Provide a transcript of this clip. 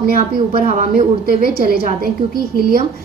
अपने आप ही ऊपर हवा में उड़ते हुए चले जाते हैं, क्योंकि हीलियम